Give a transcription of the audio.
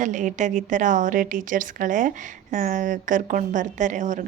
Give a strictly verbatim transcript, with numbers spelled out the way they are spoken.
ಲೇಟಾಗಿ ಈ ಥರ ಅವರೇ ಟೀಚರ್ಸ್ಗಳೇ ಕರ್ಕೊಂಡು ಬರ್ತಾರೆ ಹೊರಗಡೆ.